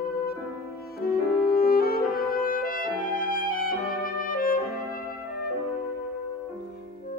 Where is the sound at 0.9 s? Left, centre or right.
Left.